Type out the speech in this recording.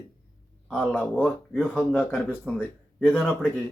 వాళ్ళ వ్యూహంగా కనిపిస్తుంది. ఏదైనప్పటికీ.